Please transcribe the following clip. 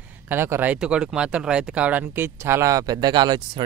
కానీ ఒక రైతు కొడుకు మాత్రం రైతు కావడానికి చాలా పెద్దగా ఆలోచిస్తున్నాడు.